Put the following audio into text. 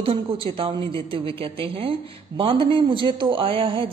को चेतावनी देते हुए कहते हैं, बांधने मुझे तो आया है।